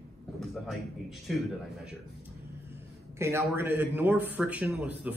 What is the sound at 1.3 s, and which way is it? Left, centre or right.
Speech, centre.